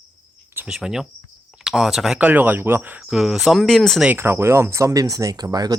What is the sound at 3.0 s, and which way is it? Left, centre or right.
Cricket, centre.